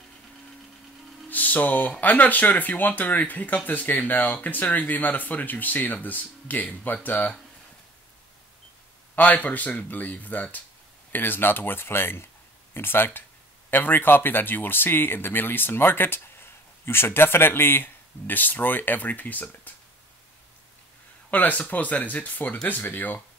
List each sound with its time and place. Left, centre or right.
1.3 s speech: left
9.1 s speech: left
21.3 s speech: left